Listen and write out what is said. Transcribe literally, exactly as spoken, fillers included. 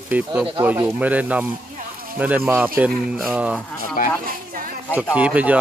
ปีป่วยอยู่ไม่ได้นำ ไม่ได้มาเป็นเอ่อ สักขีพยาน